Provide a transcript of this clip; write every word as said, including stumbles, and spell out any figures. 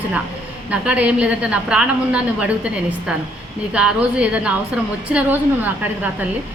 నా కాడ ఏం లేదంటే నా ప్రాణం ఉన్నా నువ్వు అడిగితే నేను ఇస్తాను నీకు. ఆ రోజు ఏదైనా అవసరం వచ్చిన రోజు నువ్వు నా కాడికి రా తల్లి.